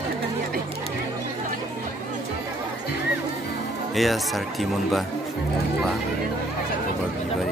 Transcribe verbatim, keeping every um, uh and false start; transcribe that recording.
Ia Sartimonba dongpa oba biba.